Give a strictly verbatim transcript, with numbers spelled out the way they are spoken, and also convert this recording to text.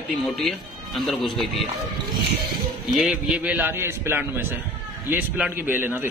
इतनी मोटी है, अंदर घुस गई थी ये। ये ये बेल आ रही है इस प्लांट में से, ये इस प्लांट की बेल है ना।